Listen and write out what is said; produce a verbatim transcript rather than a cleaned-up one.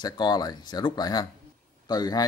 Sẽ co lại, sẽ rút lại ha. Từ hai.